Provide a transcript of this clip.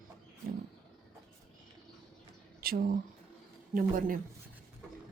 6 number name.